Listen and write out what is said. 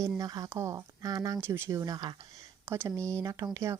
ๆนะคะ ก็น่านั่งชิลๆนะคะ ก็จะมีนักท่องเที่ยว